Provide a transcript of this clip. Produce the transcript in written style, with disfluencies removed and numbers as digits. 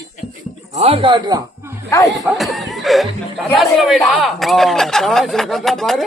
ஆ காட்டுறான். தராசுல வைடா. தராசுல கரெக்டா பாரு.